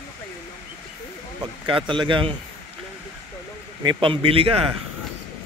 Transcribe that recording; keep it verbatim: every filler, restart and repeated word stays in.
Pagka talagang may pambili ka.